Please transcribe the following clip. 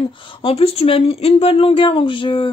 En plus, tu m'as mis une bonne longueur, donc je...